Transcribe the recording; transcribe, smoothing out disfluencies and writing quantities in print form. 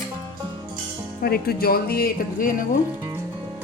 এবার একটু জল দিয়ে এটা ধুয়ে নেব।